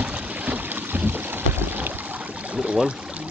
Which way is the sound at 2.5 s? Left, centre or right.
Right.